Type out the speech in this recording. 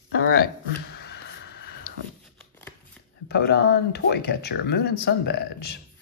All right. Hippowdon Toy Catcher, Moon and Sun Badge.